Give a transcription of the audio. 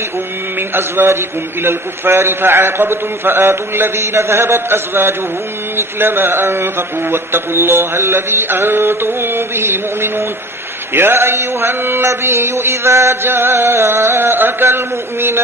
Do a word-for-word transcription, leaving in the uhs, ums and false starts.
من أزواجكم إلى الكفار فعاقبتم فآتوا الذين ذهبت أزواجهم مثل ما أنفقوا واتقوا الله الذي أنتم به مؤمنون. يا أيها النبي إذا جاءك المؤمنات.